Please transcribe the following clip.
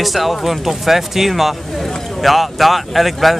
Eerste al voor een top 15, maar ja, daar eigenlijk blijven.